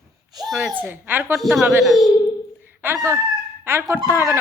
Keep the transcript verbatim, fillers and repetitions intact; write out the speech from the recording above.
হয়েছে, আর করতে হবে না, আর আর করতে হবে না।